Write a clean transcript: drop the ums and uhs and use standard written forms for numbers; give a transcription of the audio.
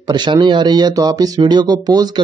परेशानी आ रही है तो आप इस वीडियो को पॉज कर।